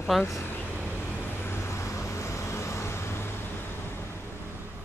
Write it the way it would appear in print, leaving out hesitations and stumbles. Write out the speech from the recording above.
Friends.